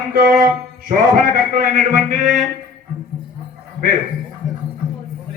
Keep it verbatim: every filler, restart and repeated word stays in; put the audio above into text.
శోభనకర్తలైనటువంటి పేరు.